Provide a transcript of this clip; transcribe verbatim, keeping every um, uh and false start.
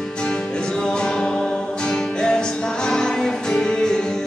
As long as life is.